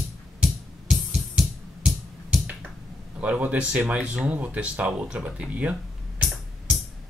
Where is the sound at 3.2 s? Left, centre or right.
Centre.